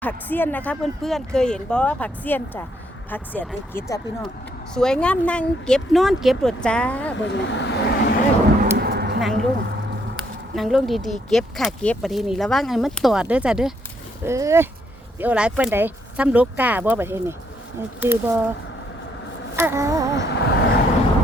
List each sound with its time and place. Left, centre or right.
0.0 s speech: centre
4.7 s speech: centre
7.2 s speech: left
8.7 s a sound: right
10.5 s speech: centre
19.5 s a sound: centre
20.3 s vehicle: left